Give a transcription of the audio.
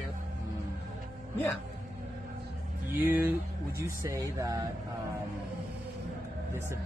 Yeah. Would you say that this